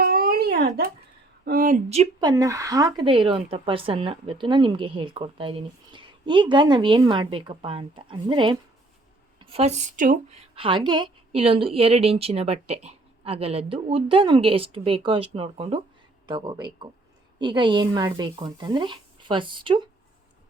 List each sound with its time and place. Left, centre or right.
0.0 s a sound: right
1.5 s speech: right
2.3 s a woman's voice: centre